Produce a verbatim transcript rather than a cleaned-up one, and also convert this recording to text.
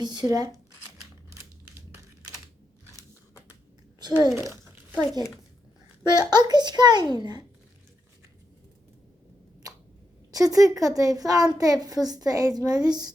Bir süre. Şöyle paket. Böyle akışkan yine. Çıtır kadayıflı Antep fıstığı ezmeli süt.